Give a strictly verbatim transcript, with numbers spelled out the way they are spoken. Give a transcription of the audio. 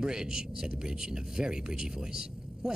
Bridge, said the bridge in a very bridgy voice. Well,